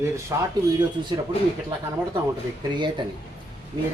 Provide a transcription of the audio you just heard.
మీరు short video చూసేటప్పుడు మీకు ఇట్లా కనబడుతూ ఉంటుంది క్రియేట్ అని. మీరు.